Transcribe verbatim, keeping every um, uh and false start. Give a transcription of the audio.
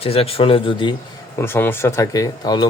সেকশনে যদি কোনো সমস্যা থাকে তাহলে।